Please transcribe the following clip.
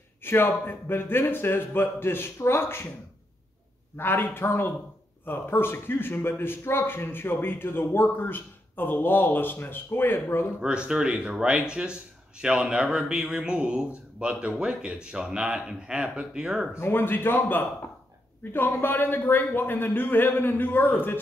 Shall, but then it says, but destruction, not eternal persecution, but destruction shall be to the workers of lawlessness. Go ahead, brother. Verse 30, the righteous shall never be removed, but the wicked shall not inhabit the earth. Now, when's he talking about? He's talking about in the new heaven and new earth. It's